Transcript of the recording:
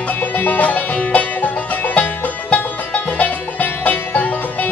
(no speech)